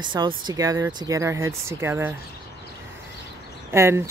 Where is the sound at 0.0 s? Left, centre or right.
Centre.